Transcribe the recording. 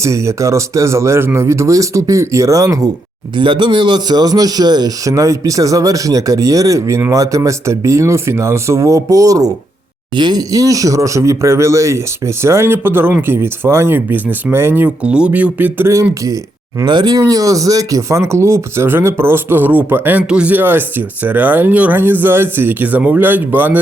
Яка росте залежно від виступів і рангу. Для Данила це означає, що навіть після завершення кар'єри він матиме стабільну фінансову опору. Є й інші грошові привілеї, спеціальні подарунки від фанів, бізнесменів, клубів підтримки. На рівні Озеки фан-клуб – це вже не просто група ентузіастів, це реальні організації, які замовляють банери.